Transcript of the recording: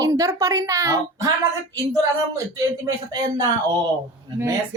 Indoor pa rin ah. Oh, hanakit indoor ang ito yung mesa tayo na. Oh, nagmayas.